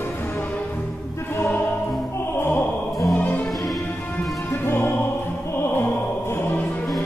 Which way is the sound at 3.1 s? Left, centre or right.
Left.